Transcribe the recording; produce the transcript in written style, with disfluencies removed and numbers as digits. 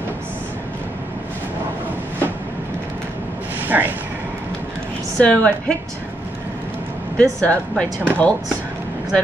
All right, so I picked this up by Tim Holtz because I